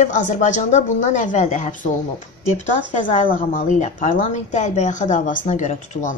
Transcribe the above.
Azərbaycanda bundan əvvəl də həbs olunub. Deputat Fəzail Ağamalı ilə parlamentdə əlbəyaxa davasına görə tutulan.